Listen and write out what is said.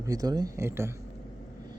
ভিতরে এটা।